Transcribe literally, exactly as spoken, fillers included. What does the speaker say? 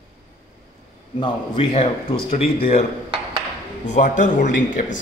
Now we have to study their water holding capacity.